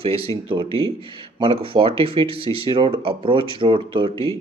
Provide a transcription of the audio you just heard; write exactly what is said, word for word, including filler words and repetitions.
Facing తోటి మనకు forty feet C C road approach road తోటి.